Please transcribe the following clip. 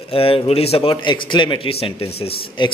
Rule is about exclamatory sentences.